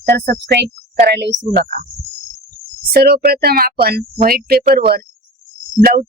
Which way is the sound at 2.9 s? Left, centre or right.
Right.